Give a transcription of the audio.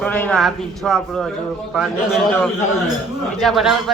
નહીં, આ પીછો આપણો હજુ પાર નહીં મિલતો. બીજા બરાબર.